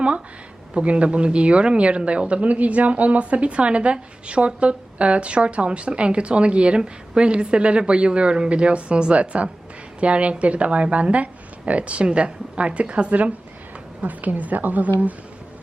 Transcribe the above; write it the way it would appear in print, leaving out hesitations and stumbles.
Ama bugün de bunu giyiyorum. Yarın da yolda bunu giyeceğim. Olmazsa bir tane de şortlu tişört almıştım. En kötü onu giyerim. Bu elbiselere bayılıyorum biliyorsunuz zaten. Diğer renkleri de var bende. Evet, şimdi artık hazırım. Maskemizi alalım.